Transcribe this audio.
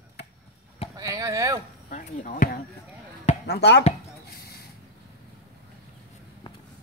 Phát ăn ơi Hiếu. Phát gì nổi vậy? 58.